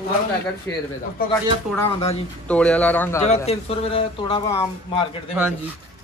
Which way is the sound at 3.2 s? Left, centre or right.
Left.